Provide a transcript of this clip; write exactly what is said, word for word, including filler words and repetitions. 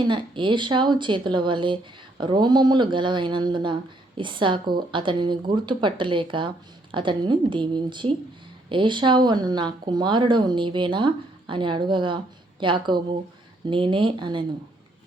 ఏశావు చేతుల వలె రోమములు గలవైనందున ఇస్సాకు అతనిని గుర్తుపట్టలేక అతనిని దీవించి, ఏశావు అను నా కుమారుడవు నీవేనా అని అడుగగా, యాకోబు నేనే అనెను.